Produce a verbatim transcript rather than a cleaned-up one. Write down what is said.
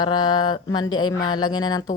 Para Monday ay malagay na ng tubig.